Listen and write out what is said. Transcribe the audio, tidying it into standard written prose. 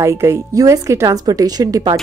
गई। यूएस के transportation department.